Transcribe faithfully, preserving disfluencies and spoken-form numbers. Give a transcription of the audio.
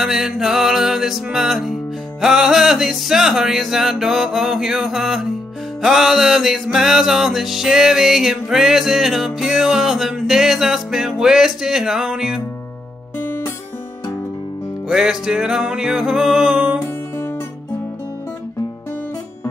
And all of this money, all of these sorries I don't owe you, honey. All of these miles on the Chevy and prison up you, all them days I spent wasted on you, wasted on you.